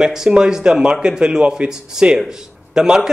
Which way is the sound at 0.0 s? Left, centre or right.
Centre.